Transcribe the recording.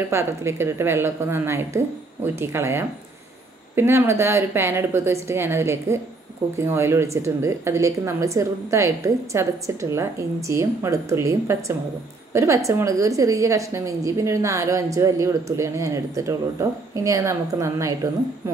ഒരു പാത്രത്തിലേക്ക് ഇട്ടിട്ട് വെള്ളമൊക്കെ നന്നായിട്ട് ഊറ്റി കളയാം. പിന്നെ നമ്മളിത് ആ ഒരു പാൻ അടുപ്പത്ത് വെച്ചിട്ട് ഞാനതിലേക്ക് കുക്കിംഗ് ഓയിൽ ഒഴിച്ചിട്ടുണ്ട്. അതിലേക്ക് നമ്മൾ ചെറുതായിട്ട് ചതച്ചിട്ടുള്ള ഇഞ്ചിയും വെളുത്തുള്ളിയും പച്ചമുളകും, ഒരു പച്ചമുളക്, ഒരു ചെറിയ കഷ്ണം ഇഞ്ചി, പിന്നെ ഒരു 4-5 വലിയ വെളുത്തുള്ളിയാണ് ഞാൻ എടുത്തിട്ടുള്ളൂ കേട്ടോ. ഇനി അത് നമുക്ക് നന്നായിട്ടൊന്ന്